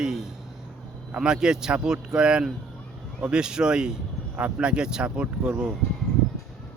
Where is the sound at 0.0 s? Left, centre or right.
Centre.